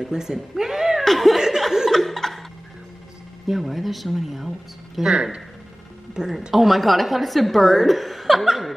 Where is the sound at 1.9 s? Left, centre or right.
Centre.